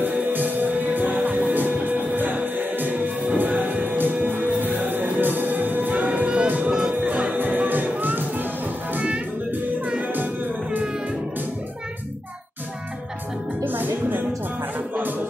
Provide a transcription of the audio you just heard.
Ema ne kuna na cha pha la.